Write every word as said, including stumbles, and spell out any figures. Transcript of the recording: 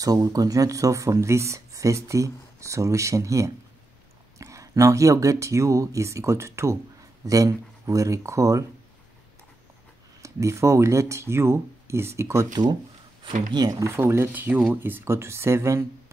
So we continue to solve from this first solution here. Now here we get u is equal to two. Then we recall, before we let u is equal to, from here, before we let u is equal to seven.